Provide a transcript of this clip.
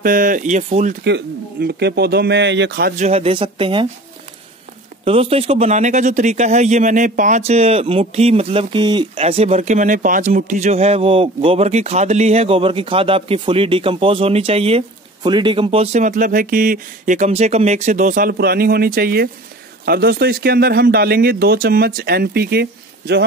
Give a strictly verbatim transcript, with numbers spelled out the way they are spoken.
ये फूल के, के पौधों में ये खाद जो है दे सकते हैं। तो दोस्तों इसको बनाने का जो तरीका है, ये मैंने पांच मुट्ठी मतलब कि ऐसे भर के मैंने पांच मुट्ठी जो है वो गोबर की खाद ली है। गोबर की खाद आपकी फुली डिकम्पोज होनी चाहिए। फुली डिकम्पोज से मतलब है कि ये कम से कम एक से दो साल पुरानी होनी चाहिए। अब दोस्तों इसके अंदर हम डालेंगे दो चम्मच एन पी के जो।